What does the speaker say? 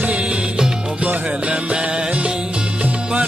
ඔබ හෙළ මෑණි.